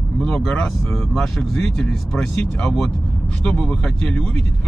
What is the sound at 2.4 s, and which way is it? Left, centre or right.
Speech, centre.